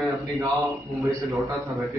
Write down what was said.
अपने गांव मुंबई से लौटा था।